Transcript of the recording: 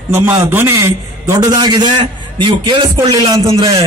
ನಮ್ಮ ಧ್ವನಿ ದೊಡ್ಡದಾಗಿದೆ, ನೀವು ಕೇಳಿಸ್ಕೊಳ್ಳಿಲ್ಲ ಅಂತಂದ್ರೆ.